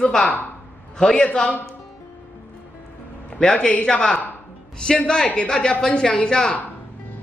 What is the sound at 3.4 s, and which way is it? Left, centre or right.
Speech, centre.